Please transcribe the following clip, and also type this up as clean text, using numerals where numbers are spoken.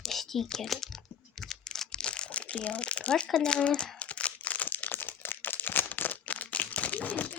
Стікери. Тут є открывашка для них.